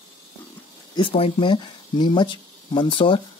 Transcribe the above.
इस पॉइंट में नीमच, मंदसौर,